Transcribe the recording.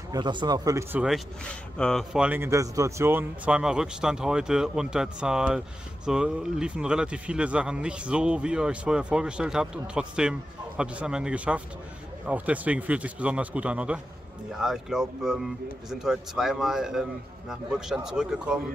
Ja, das dann auch völlig zu Recht. Vor allen Dingen in der Situation, zweimal Rückstand heute, Unterzahl. So liefen relativ viele Sachen nicht so, wie ihr euch vorher vorgestellt habt, und trotzdem habt ihr es am Ende geschafft. Auch deswegen fühlt es sich besonders gut an, oder? Ja, ich glaube, wir sind heute zweimal nach dem Rückstand zurückgekommen.